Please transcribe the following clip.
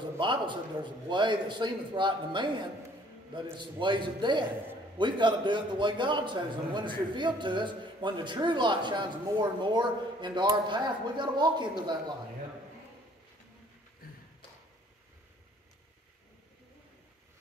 The Bible said there's a way that seemeth right to man, but it's the ways of death. We've got to do it the way God says. And when it's revealed to us, when the true light shines more and more into our path, we've got to walk into that light. Yeah.